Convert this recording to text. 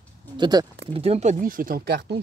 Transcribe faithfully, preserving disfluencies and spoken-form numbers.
Toi, t'as- tu mettais même pas de vis, c'était en carton.